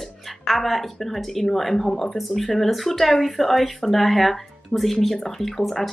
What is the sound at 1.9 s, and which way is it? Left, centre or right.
Speech, centre.